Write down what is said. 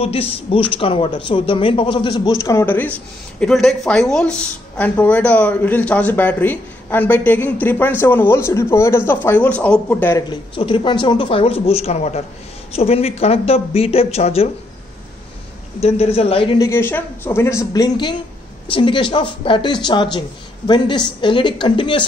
This boost converter. So the main purpose of this boost converter is it will take 5 volts and provide it will charge the battery, and by taking 3.7 volts it will provide us the 5 volts output directly. So 3.7 to 5 volts boost converter. So when we connect the B type charger, then there is a light indication. So when it's blinking, it's indication of battery is charging. When this LED continuously